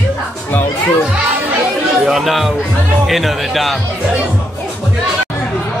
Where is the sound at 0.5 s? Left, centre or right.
Left.